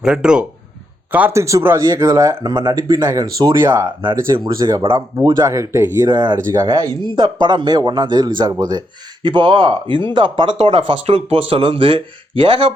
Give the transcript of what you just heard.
Retro Karthik Subbaraj இயக்கத்தில் நம்ம நடிப்பு நாயகன் சூர்யா நடித்து முடிச்சிருக்க படம். பூஜா ஹெக்டே ஹீரோயினாக நடிச்சிருக்காங்க. இந்த படம் மே 1ஆம் தேதி ரிலீஸ் ஆக போகுது. இப்போது இந்த படத்தோட ஃபர்ஸ்ட் லுக் போஸ்டர்லேருந்து.